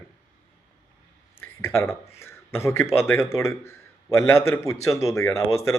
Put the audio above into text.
കാരണം നമുക്കിപ്പോൾ അദ്ദേഹത്തോട് വല്ലാത്തൊരു പുച്ഛം തോന്നുകയാണ്. അവസരം.